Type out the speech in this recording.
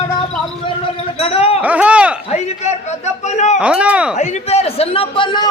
బాబు గారు. ఓహో. ఐదు పేరు పెద్దప్పను. అవును. ఐదు పేరు చిన్నప్పను.